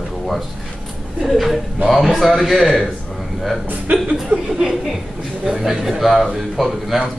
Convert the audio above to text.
Go watch. I'm almost out of gas. That they make these loud public announcements.